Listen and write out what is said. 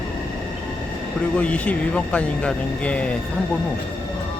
그리고 22번까지 가는 게 3분 후.